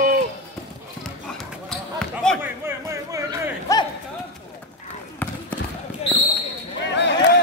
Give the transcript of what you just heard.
Mueve, mueve, mueve, mueve.